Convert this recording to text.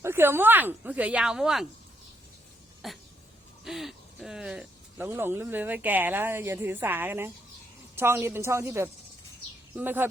มะเขือม่วงมะเขือยาวม่วง เออหลงหลงลืมลืมไปแก่แล้ว อย่าถือสากันนะ ช่องนี้เป็นช่องที่แบบ ไม่ค่อย